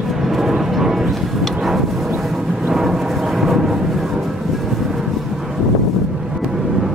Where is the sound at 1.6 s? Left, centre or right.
Centre.